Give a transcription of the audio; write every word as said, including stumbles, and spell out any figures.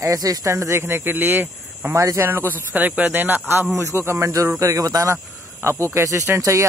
ऐसे स्टंट देखने के लिए हमारे चैनल को सब्सक्राइब कर देना। आप मुझको कमेंट जरूर करके बताना आपको कैसे स्टंट चाहिए।